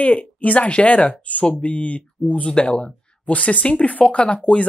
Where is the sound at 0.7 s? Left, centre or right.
Left.